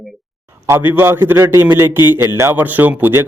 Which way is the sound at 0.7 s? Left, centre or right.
Right.